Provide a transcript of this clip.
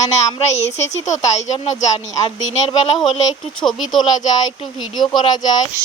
মানে আমরা এসেছি তো তাই জন্য জানি। আর দিনের বেলা হলে একটু ছবি তোলা যায়, একটু ভিডিও করা যায়।